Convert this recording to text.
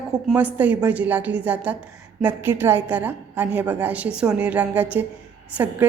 खूप मस्त ही भजी लागली जातात, नक्की ट्राय करा. आणि हे बघा, असे सोनेरी रंगाचे सगळे.